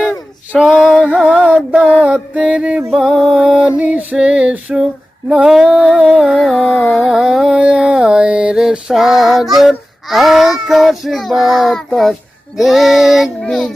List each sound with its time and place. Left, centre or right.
0.6 s male singing: centre
1.2 s music: centre
2.9 s child singing: centre
3.5 s female singing: centre
5.3 s music: centre
11.9 s a child's voice: centre
12.5 s child singing: centre
13.4 s a child's voice: centre